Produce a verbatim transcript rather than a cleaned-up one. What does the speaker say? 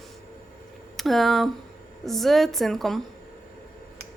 Е, з цинком.